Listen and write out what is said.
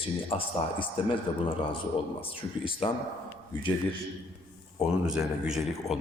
Asla istemez ve buna razı olmaz. Çünkü İslam yücedir, onun üzerine yücelik olmaz.